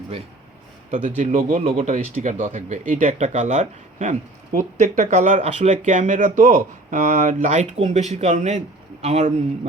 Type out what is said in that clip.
তাদের যে লোগোটার স্টিকার দেওয়া থাকবে। এইটা একটা কালার। হ্যাঁ, প্রত্যেকটা কালার আসলে ক্যামেরা তো লাইট কম বেশির কারণে আমার।